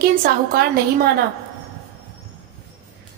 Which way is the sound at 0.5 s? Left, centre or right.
Right.